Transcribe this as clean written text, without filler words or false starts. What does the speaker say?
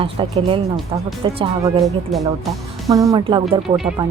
नाश्ता केलेला नव्हता, फक्त चहा वगैरे घेतलेला होता. म्हणून म्हटलं अगोदर पोटा पाणी.